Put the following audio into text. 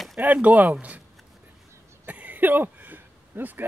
And gloves. You know, this guy.